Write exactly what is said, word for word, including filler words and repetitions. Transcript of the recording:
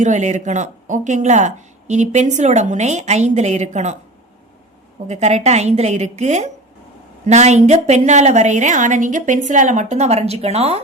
ஜீரோவில் இருக்கணும். ஓகேங்களா? இனி பென்சிலோட முனை ஐந்தில் இருக்கணும். ஓகே, கரெக்டாக ஐந்தில் இருக்கு. நான் இங்கே பெண்ணால் வரைகிறேன், ஆனால் நீங்கள் பென்சிலால் மட்டும்தான் வரைஞ்சிக்கணும்.